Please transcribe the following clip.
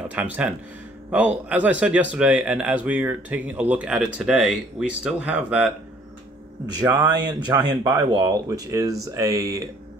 Times 10. Well, as I said yesterday, and as we are taking a look at it today, we still have that giant, giant buy wall, which is a